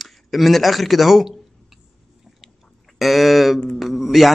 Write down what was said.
من الآخر كده اهو. يعني.